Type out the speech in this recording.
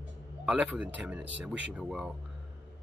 I left within 10 minutes and wishing her well.